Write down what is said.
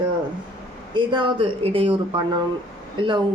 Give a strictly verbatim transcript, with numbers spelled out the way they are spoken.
ஏதாவது இடையூறு பண்ணணும் இல்லை.